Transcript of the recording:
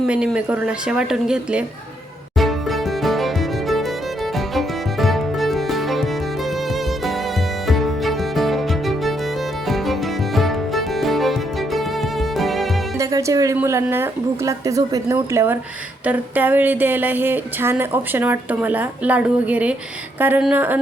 निम्मे निम्मे करून असे वाटून घेतले. संध्याकाळच्या वेळी मुलांना भूक लागते झोपेतनं उठल्यावर, तर त्यावेळी द्यायला हे छान ऑप्शन वाटतो मला लाडू वगैरे, कारण.